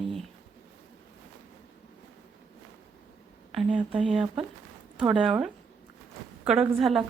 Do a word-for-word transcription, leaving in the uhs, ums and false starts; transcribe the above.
आहे. आणि आता हे आपण थोड्या वेळ कडक झाला.